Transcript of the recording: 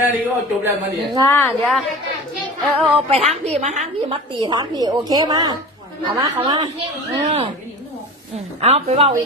นี่ก็จบแล้วมาเนี่ย เดี๋ยว เออ ไปทางพี่ มาทางพี่ มาตีทางพี่ โอเค มา เอามา เข้ามา เอาไปเว้าอีก